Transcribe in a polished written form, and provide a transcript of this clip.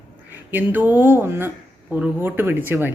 എന്തോ ഒന്ന് പുറകോട്ട് പിടിച്ച്.